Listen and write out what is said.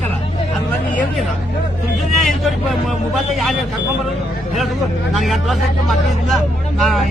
ಅದು ಒಂದು ಏನಿಲ್ಲ. ಸುಮ್ಮನೆ ಇಂಥವ್ರಿಗೆ ಮೊಬೈಲ್ ಯಾರು ಕರ್ಕೊಂಬರೋದು ಹೇಳೋದು. ನನಗೆ 8 ವರ್ಷ ಆಯ್ತು, ಮಕ್ಕಳಿಲ್ಲ ನಾ.